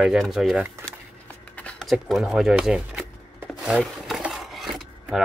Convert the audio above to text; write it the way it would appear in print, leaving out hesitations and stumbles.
啫，咁所以咧，即管開咗佢先。係。係啦。